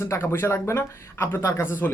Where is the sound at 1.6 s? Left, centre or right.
Left.